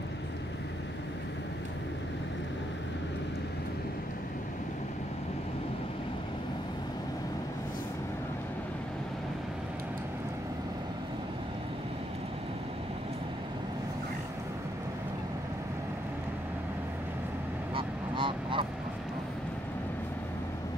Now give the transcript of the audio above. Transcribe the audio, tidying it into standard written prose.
(no speech)